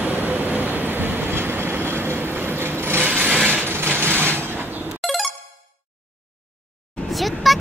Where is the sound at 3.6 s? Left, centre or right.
Right.